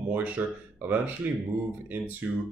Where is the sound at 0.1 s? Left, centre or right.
Right.